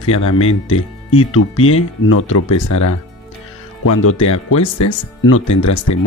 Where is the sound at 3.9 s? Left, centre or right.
Left.